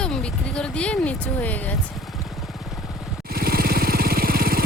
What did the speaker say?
বিক্রি করে দিয়ে নিচু হয়ে গেছে।